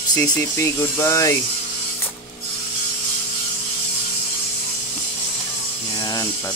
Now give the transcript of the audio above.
CCP, goodbye. Yan.